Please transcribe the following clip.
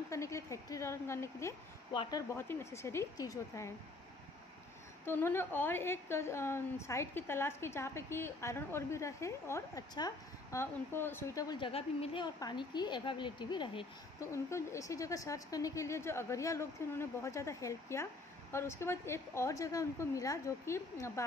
करने के लिए, फैक्ट्री रन करने के लिए वाटर बहुत ही नेसेसरी चीज़ होता है। तो उन्होंने और एक साइट की तलाश की जहाँ पे कि आयरन ओर भी रहे और अच्छा उनको सूटेबल जगह भी मिले और पानी की अवेलेबिलिटी भी रहे। तो उनको ऐसी जगह सर्च करने के लिए जो अगरिया लोग थे उन्होंने बहुत ज़्यादा हेल्प किया। और उसके बाद एक और जगह उनको मिला जो कि।